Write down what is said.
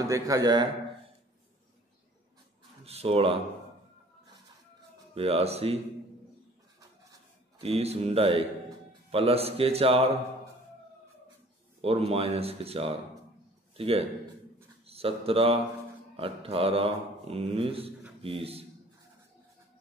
देखा जाए 16 82 30 1 प्लस के 4 और माइनस के 4, ठीक है, 17 18 19 20।